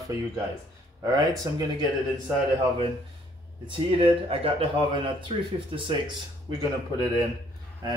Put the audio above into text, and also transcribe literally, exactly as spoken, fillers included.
For you guys. All right, so I'm gonna get it inside the oven. It's heated. I got the oven at three fifty-six. We're gonna put it in.